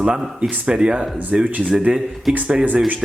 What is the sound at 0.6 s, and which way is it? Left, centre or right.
Speech, right.